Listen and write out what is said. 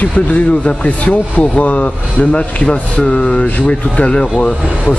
Tu peux donner nos impressions pour le match qui va se jouer tout à l'heure au